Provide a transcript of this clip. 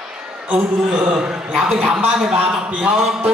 Ừ, ngắm thì ngắm ꞌmá ꞌmí ꞌva ꞌnọng ꞌpi ꞌháu.